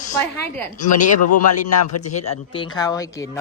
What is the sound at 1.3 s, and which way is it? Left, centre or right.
Speech, left.